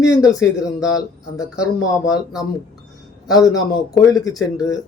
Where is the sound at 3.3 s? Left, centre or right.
Centre.